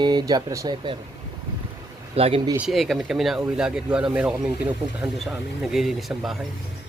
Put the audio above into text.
Japer Sniper. Laging busy eh, kami na uwi lagi at gawa na meron kaming pinupuntahan doon sa amin, naglilinis ng bahay.